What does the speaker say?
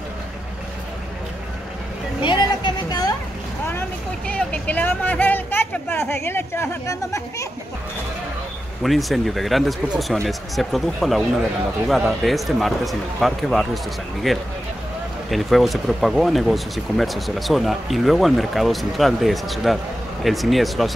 Mire lo que me quedó. Ahora mi cuchillo, que aquí le vamos a hacer el cacho para seguirle sacando más piezas. Un incendio de grandes proporciones se produjo a la 1 de la madrugada de este martes en el Parque Barrios de San Miguel. El fuego se propagó a negocios y comercios de la zona y luego al mercado central de esa ciudad. El siniestro ha